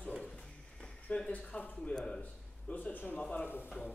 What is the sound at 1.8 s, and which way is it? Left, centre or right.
Speech, centre.